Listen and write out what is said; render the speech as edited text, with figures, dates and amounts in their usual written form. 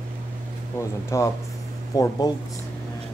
Goes on top, 4 bolts.